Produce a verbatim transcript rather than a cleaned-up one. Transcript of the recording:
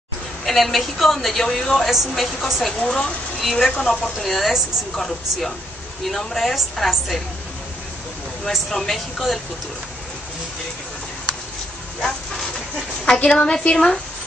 En el México donde yo vivo es un México seguro, libre, con oportunidades y sin corrupción. Mi nombre es Araceli. Nuestro México del futuro. Aquí nomás me firma.